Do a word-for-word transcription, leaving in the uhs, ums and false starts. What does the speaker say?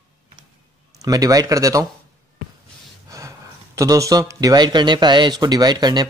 मैं डिवाइड कर देता हूँ। तो दोस्तों डिवाइड करने पे आया, इसको डिवाइड करने।